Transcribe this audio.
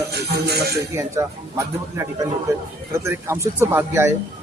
सुनील शेळके यांच्या माध्यमातून या ठिकाणी होतोय. खरं तर एक कामशेतचं भाग्य आहे.